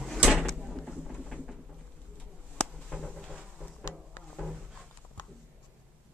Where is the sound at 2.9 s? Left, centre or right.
Centre.